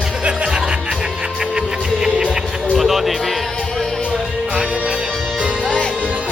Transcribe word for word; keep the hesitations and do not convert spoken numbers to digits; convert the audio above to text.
ขอโทษดีพี่